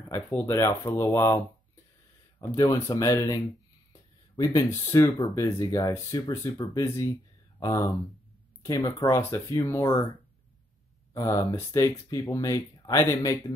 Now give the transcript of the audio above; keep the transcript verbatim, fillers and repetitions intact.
I pulled it out for a little while. I'm doing some editing. We've been super busy, guys. Super, super busy. Um, came across a few more uh, mistakes people make. I didn't make the